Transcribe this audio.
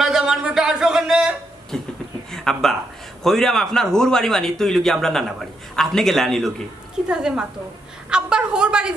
দামান বেটা, আসো কেনে? আব্বা, কইরাম আপনার হউর বাড়ি মানি তো অইলো গি আমরার নানা বাড়ি। আপনে গেলা নি লগে? কিতা যে মাতো, আব্বার হউর বাড়ি